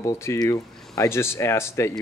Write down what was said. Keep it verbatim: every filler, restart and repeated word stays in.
To you. I just ask that you.